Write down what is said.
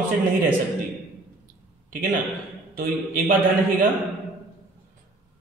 Constant नहीं रह सकती, ठीक है ना। तो एक बात ध्यान रखिएगा।